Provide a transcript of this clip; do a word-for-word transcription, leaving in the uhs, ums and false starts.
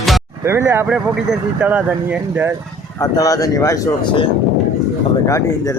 Family, આપણે પહોંચી જઈએ તળાજાની અંદર. આ તળાજાની વાય શોપ છે. આપણે ગાડી અંદર.